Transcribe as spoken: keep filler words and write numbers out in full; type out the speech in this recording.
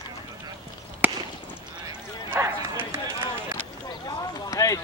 Hey.